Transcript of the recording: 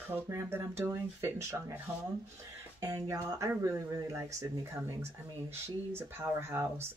Program that I'm doing, Fit and Strong at Home. And y'all, I really, really like Sydney Cummings. I mean, she's a powerhouse.